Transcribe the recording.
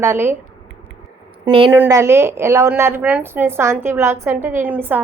ఉండాలి, నేనుండాలి. ఎలా ఉన్నారు ఫ్రెండ్స్? నేను శాంతి వ్లాగ్స్ అంటే నేను మీ.